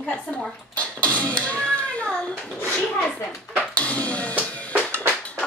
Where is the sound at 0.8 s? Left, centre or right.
Left.